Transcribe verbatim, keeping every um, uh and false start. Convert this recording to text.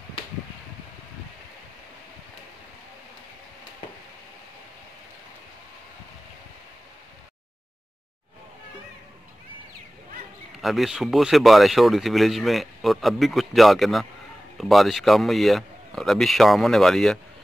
अभी सुबह से बारिश हो रही थी विलेज में और अभी कुछ जाके ना तो बारिश कम हुई है और अभी शाम होने वाली है।